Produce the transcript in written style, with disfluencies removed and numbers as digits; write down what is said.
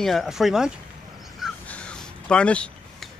A free lunch. Bonus.